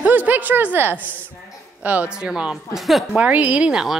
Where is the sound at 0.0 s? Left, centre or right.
Right; by 3.1 s centre.